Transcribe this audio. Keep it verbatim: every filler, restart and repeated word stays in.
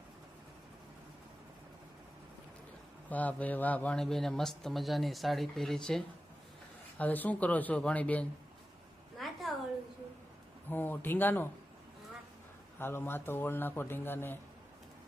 વાહ ભાઈ વાહ, ભાણીબેને મસ્ત મજાની સાડી પહેરી છે. હવે શું કરો છો ભાણીબેન? માથા વળું છું. હું ઢીંગાનો? હા. હાલો, માથો ઓળ નાખો ઢીંગાને.